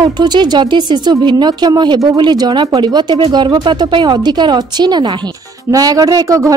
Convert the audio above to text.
ଉଠୁଛି, ଯଦି ଶିଶୁ ଭିନ୍ନକ୍ଷମ ହେବ ବୋଲି ଜଣାପଡ଼ିବ, ତେବେ ଗର୍ଭପାତ ପାଇଁ ଅଧିକାର ଅଛି ନା ନାହିଁ? ନୟାଗଡ଼ର ଏକ ଘରୋଇ।